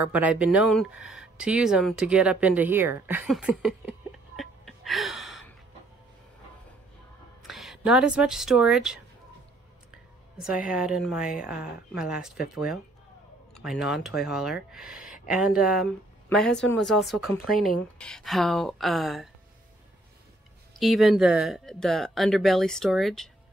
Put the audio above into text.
But I've been known to use them to get up into here. Not as much storage as I had in my my last fifth wheel, my non-toy hauler. And my husband was also complaining how even the underbelly storage.